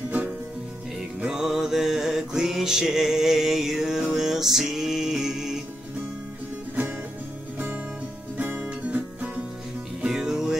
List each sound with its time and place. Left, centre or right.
1.2 s music: centre
7.5 s music: right
10.0 s music: centre